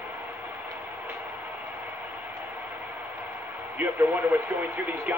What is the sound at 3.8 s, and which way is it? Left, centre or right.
Speech, right.